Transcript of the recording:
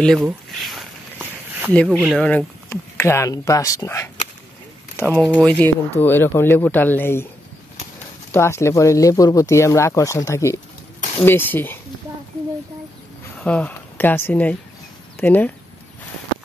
লেবু, লেবুগুলোর অনেক ঘ্রাণ বাসনা। তো আমার ওইদিকে কিন্তু এরকম লেবু টাললেই তো আসলে পরে লেবুর প্রতি আমরা আকর্ষণ থাকি বেশি। হ্যাঁ, গাছই নাই, তাই না?